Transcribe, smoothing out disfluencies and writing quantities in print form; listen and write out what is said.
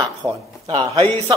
汗啊！喺室。